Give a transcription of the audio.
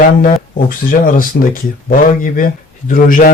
Oksijen arasındaki bağ gibi hidrojen.